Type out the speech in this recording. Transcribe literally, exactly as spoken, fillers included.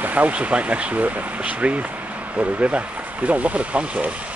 The house is right next to a, a stream or a river. They don't look at the contours.